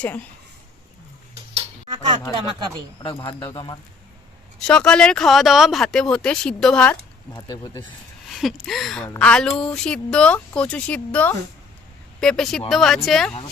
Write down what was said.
ওটা ভাত দাও তো আমার। সকালের খাওয়া দাওয়া ভাতে ভোতে সিদ্ধ ভাত, ভাতে ভোতে আলু সিদ্ধ, কচু সিদ্ধ, পেঁপে সিদ্ধ আছে।